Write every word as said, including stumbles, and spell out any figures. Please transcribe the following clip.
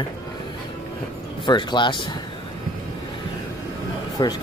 First class. First.